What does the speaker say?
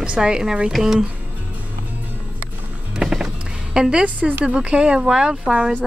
Site and everything. And this is the bouquet of wildflowers.